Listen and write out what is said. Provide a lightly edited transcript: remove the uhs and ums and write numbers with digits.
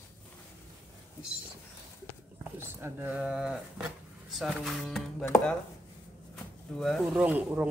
Terus ada sarung bantal dua. Urung.